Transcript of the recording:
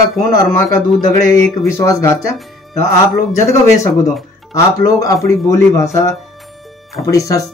खून और माँ का दूध दगड़े एक विश्वासघात च। तो आप लोग जतका वे सकदो, आप लोग अपनी बोली भाषा, अपनी।